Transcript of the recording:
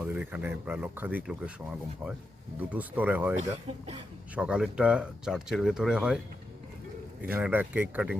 আমাদের এখানে প্রায় লক্ষাধিক লোকের সমাগম হয়। দুটো স্তরে হয় এটা। সকালেরটা চার্চের ভেতরে হয়, এখানে একটা কেক কাটিং।